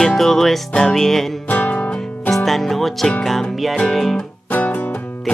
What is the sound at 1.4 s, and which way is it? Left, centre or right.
Music, left.